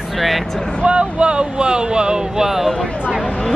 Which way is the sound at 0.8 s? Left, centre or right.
Right.